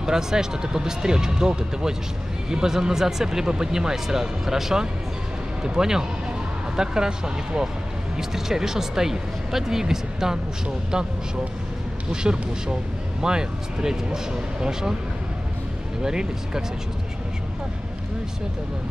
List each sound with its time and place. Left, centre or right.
0.0 s speech: centre
12.1 s speech: centre
16.0 s speech: centre